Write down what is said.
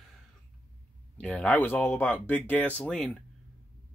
And I was all about big gasoline.